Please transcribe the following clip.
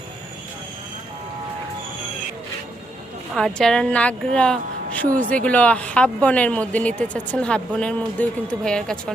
আর যারা নাগরা শুজ এগুলো হাফ বনের মধ্যে নিতে চাচ্ছেন, হাফ বনের মধ্যেও কিন্তু ভাইয়ার কাছে।